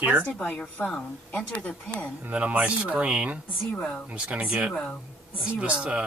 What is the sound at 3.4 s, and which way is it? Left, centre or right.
Speech, centre.